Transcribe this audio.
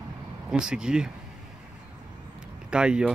Consegui. Tá aí, ó.